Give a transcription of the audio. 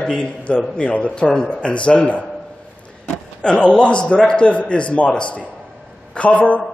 Be the term anzalna. And Allah's directive is modesty. Cover.